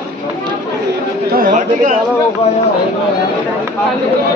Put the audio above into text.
तो।